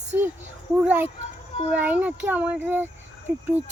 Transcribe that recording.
উড়াই উড়াই নাকি আমাদের পিপি।